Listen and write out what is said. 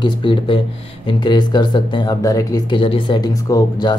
की स्पीड पे इंक्रीज़ कर सकते हैं। आप डायरेक्टली इसके ज़रिए सेटिंग्स को जा।